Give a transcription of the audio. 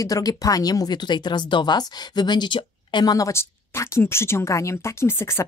Drogie panie, mówię tutaj teraz do was, wy będziecie emanować takim przyciąganiem, takim seksapilem.